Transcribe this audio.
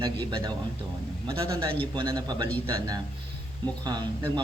Nag-iba daw ang tono. Matatandaan niyo po na napabalita na mukhang